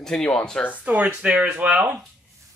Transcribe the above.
Continue on, sir. Storage there as well.